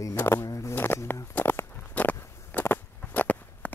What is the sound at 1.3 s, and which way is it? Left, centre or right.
Walk, left.